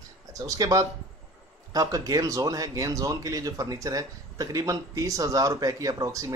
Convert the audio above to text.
अच्छा, उसके बाद आपका गेम जोन है। गेम जोन के लिए जो फर्नीचर है तकरीबन 30,000 रुपये की अप्रॉक्सीमेट।